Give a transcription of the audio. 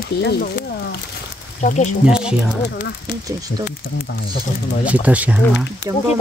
Nhà xìa. Chỉ tao xìa hả?